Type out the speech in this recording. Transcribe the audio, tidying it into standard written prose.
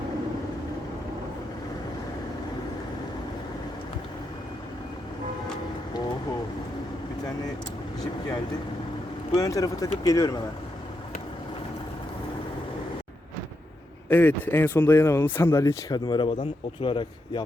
Oho. Bir tane jip geldi. Bu ön tarafa takıp geliyorum hemen. Evet, en son dayanamadım, sandalye çıkardım arabadan, oturarak yaptım.